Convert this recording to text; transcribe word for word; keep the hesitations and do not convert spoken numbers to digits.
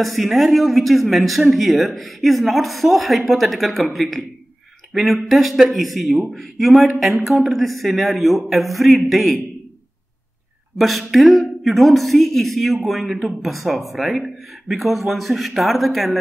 The scenario which is mentioned here is not so hypothetical completely. When you test the E C U, you might encounter this scenario every day. But still, you don't see E C U going into bus off, right? Because once you start the C A N.